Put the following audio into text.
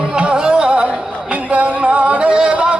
இந்த நாடேதான்.